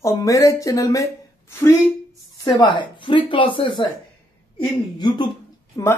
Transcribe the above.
और मेरे चैनल में फ्री सेवा है, फ्री क्लासेस है इन यूट्यूब।